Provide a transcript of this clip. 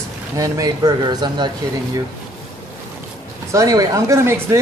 Handmade burgers, I'm not kidding you. So anyway, I'm gonna mix this.